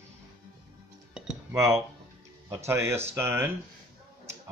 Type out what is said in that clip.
Well, I'll tell you a stone.